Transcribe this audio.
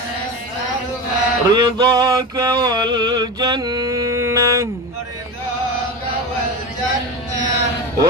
رضاك والجنة.